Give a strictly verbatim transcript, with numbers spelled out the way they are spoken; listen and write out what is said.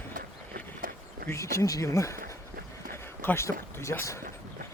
yüz ikinci yılını kaçta kutlayacağız?